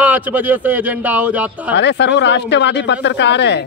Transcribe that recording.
5 बजे से एजेंडा हो जाता है। अरे सर वो राष्ट्रवादी पत्रकार है।